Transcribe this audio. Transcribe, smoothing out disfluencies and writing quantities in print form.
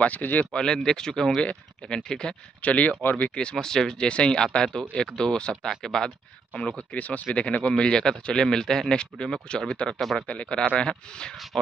Watch कीजिए, पहले देख चुके होंगे लेकिन ठीक है। चलिए, और भी क्रिसमस जैसे ही आता है तो 1-2 सप्ताह के बाद हम लोग को क्रिसमस भी देखने को मिल जाएगा। तो चलिए मिलते हैं नेक्स्ट वीडियो में, कुछ और भी तड़कता भड़कता लेकर आ रहे हैं। और।